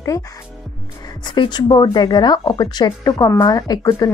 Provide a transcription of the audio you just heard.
Switch board దగ్గర ఒక చెట్టు కొమ్మ ఎక్కుతున్న.